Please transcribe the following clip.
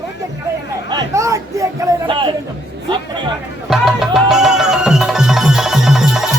கலை அல்ல, நாட்டிய கலை நடக்க வேண்டும். அப்படியா?